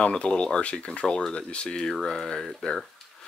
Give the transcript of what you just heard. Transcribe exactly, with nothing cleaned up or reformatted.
With the little R C controller that you see right there.